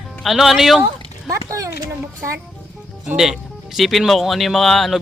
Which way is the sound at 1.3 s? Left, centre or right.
Right.